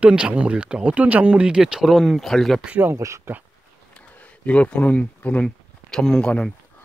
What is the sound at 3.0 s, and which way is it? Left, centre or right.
Speech, right.